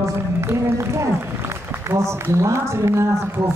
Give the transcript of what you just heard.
Binnen de tijd. Wat latere Renate.